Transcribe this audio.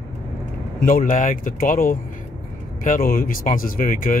No lag. The throttle pedal response is very good.